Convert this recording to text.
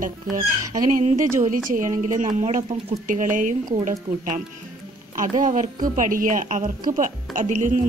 അങ്ങനെ എന്ത് ജോലി ചെയ്യണമെങ്കിലും നമ്മോടൊപ്പം കുട്ടികളെയും കൂടെ കൂട്ടാം. അത് അവർക്ക് പഠിക്കുക, അവർക്ക് അതിൽ.